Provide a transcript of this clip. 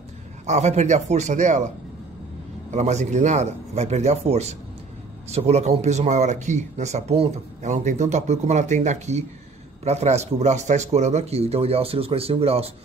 Ah, vai perder a força dela? Ela é mais inclinada? Vai perder a força. Se eu colocar um peso maior aqui, nessa ponta, ela não tem tanto apoio como ela tem daqui para trás, que o braço está escorando aqui. Então o ideal seria os 45 graus.